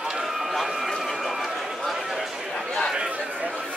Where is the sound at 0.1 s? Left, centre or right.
Centre.